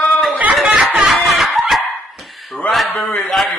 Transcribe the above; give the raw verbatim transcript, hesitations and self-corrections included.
Raspberry, I.